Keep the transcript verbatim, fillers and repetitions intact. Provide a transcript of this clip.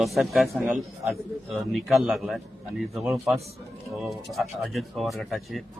साहेब, काय सांगाल? आज अ, निकाल लागलाय आणि जवळपास अ, अजित पवार गटाचे.